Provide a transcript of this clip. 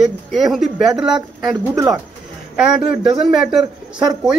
ایہہ ہوندی bad luck and good luck and doesn't matter sir کوئی۔